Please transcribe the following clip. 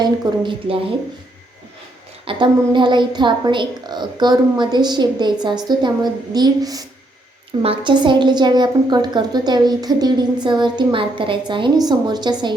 Join करून घेतले आहे. आता मुंढ्याला इथं आपण एक कर्वमध्ये शेप द्यायचा असतो, त्यामुळे 1.5 मागच्या साईडला ज्यावेळी आपण कट करतो त्यावेळी इथं 1.5 इंचावरती मार्क करायचा आहे आणि समोरच्या साईड.